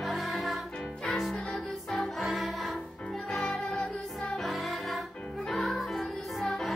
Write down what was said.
Banana, Nashville gusta banana, Nevada gusta banana, Vermont gusta.